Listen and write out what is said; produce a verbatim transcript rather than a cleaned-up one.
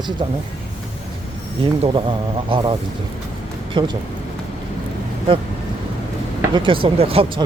아시잖아요. 인도랑 아랍이죠. 표적. 이렇게 썼는데 갑자기.